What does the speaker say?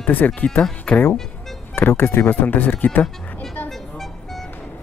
Cerquita, creo que estoy bastante cerquita. Entonces.